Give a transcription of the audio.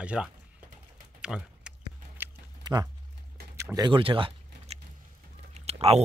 아시라. 아, 근데 이걸 제가 아우.